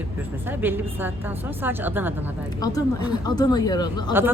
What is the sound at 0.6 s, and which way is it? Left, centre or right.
Speech, centre.